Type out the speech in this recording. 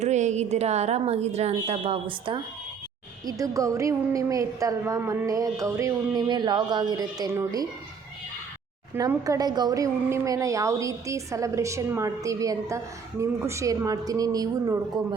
ಎಲ್ಲರೂ ಹೇಗಿದ್ದೀರಾ? ಆರಾಮಾಗಿದ್ದೀರಾ ಅಂತ ಭಾವಿಸ್ತಾ, ಇದು ಗೌರಿ ಹುಣ್ಣಿಮೆ ಇತ್ತಲ್ವ ಮೊನ್ನೆ, ಗೌರಿ ಹುಣ್ಣಿಮೆ ಲಾಗ್ ಆಗಿರುತ್ತೆ ನೋಡಿ. ನಮ್ಮ ಕಡೆ ಗೌರಿ ಹುಣ್ಣಿಮೆನ ಯಾವ ರೀತಿ ಸೆಲೆಬ್ರೇಷನ್ ಮಾಡ್ತೀವಿ ಅಂತ ನಿಮಗೂ ಶೇರ್ ಮಾಡ್ತೀನಿ, ನೀವು ನೋಡ್ಕೊಂಬನ್ನಿ.